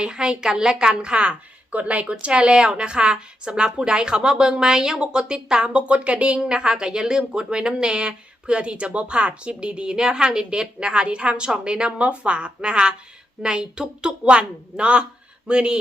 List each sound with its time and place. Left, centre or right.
0.0 s a woman's voice: centre